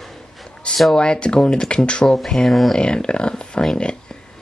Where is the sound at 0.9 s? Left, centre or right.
Centre.